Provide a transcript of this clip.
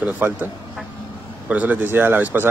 Que nos falta. Por eso les decía la vez pasada.